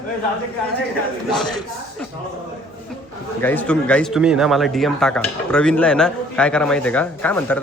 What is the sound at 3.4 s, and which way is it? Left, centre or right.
Speech, centre.